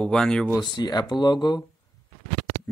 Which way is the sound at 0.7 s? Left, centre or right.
Left.